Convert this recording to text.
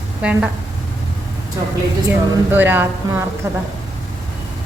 വേണ്ട. ചോക്ലേറ്റ്. എന്തൊരാത്മാർത്ഥത.